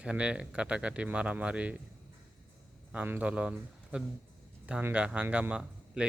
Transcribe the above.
এখানে কাটাকাটি, মারামারি, আন্দোলন, দাঙ্গা, হাঙ্গামা।